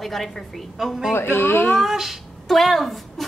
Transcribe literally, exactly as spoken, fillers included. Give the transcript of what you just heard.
I got it for free. Oh my O A. Gosh! twelve!